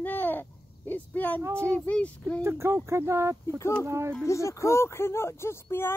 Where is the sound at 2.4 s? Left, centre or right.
Right.